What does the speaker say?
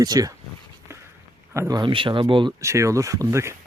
Geçiyor. Hadi bakalım inşallah bol şey olur fındık.